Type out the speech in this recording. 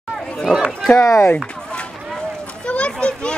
Okay. So what's the deal?